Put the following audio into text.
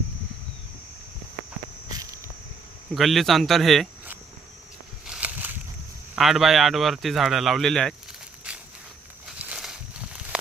गल्लीचं अंतर हे 8 बाय 8वरती झाडं लावलेले आहेत.